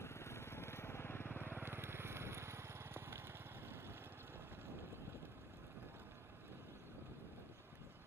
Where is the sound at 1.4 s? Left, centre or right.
Right.